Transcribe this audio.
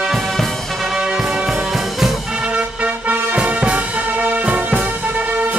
(no speech)